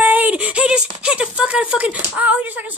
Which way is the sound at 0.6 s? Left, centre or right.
Centre.